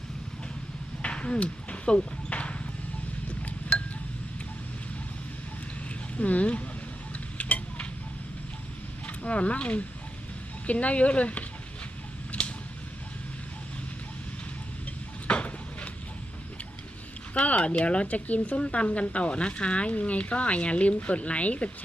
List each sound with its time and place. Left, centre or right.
1.0 s horse: left
3.2 s wind chime: left
6.1 s speech: left
7.3 s tick-tock: left
9.0 s speech: left
12.3 s a sound: left
15.3 s a sound: left
17.3 s speech: left
18.6 s speech: left